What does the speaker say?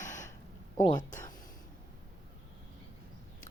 От.